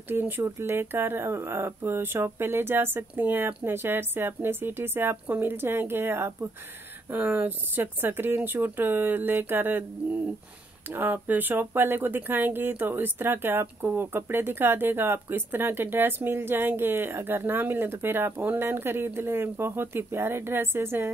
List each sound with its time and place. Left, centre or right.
0.4 s speech: right
7.1 s speech: right
11.0 s speech: right